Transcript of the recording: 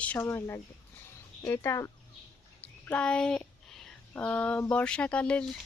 সময় লাগবে। এটা প্রায় বর্ষাকালের।